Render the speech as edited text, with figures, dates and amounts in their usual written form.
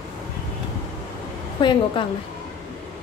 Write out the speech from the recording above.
Khoeng go kang nai.